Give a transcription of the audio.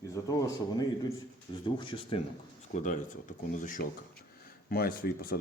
Із-за того, що вони йдуть з двох частинок, складаються отаку на защолках. Мають свої посадочні.